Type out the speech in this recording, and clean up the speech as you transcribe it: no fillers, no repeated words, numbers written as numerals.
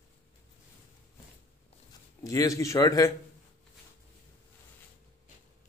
ये इसकी शर्ट है।